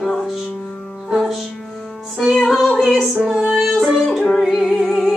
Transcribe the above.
Hush, hush, see how he smiles and dreams.